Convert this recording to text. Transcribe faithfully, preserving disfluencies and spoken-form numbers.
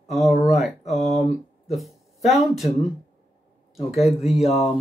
All right. Um, the fountain, okay, the um,